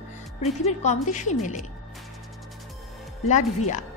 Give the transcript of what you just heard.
পৃথিবীর কম দেশেই মেলে। লাটভিয়া।